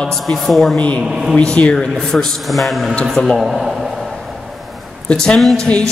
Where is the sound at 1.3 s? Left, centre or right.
Centre.